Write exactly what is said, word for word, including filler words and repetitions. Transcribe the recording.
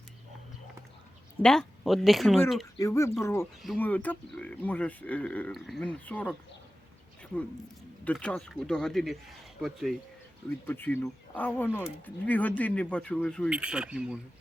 Да? Отдихнуть. І, виру, і виберу, думаю, та може ж, е, минут сорок до часу, до години по цей відпочину. А воно дві години, бачу, лежу і встати не можу.